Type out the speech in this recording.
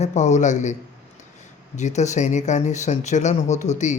पाहू लागले. जिथं सैनिकांनी संचलन होत होती.